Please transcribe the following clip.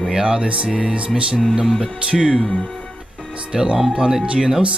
We are, this is mission number 2. Still on planet Geonosis.